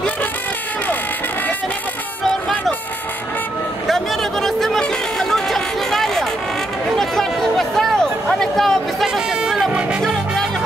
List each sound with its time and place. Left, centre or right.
3.8 s music: centre
7.0 s a sound: centre
10.0 s music: centre